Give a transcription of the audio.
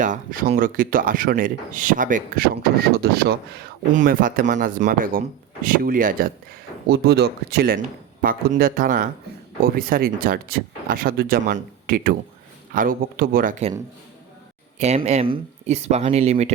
সংরক্ষিত আসনের সাবেক সংসদ সদস্য উম্মে ফাতেমা নাজমা বেগম শিউলি আজাদ। উদ্বোধক ছিলেন পাকুন্দিয়া থানা officer in charge Asaduzzaman Titu. আরও বক্তব্য রাখেন এম ইস্পাহানি লিমিটেড।